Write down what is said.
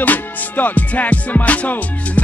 It stuck taxing my toes. And